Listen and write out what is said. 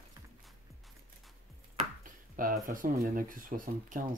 Bah, de toute façon, il n'y en a que 75.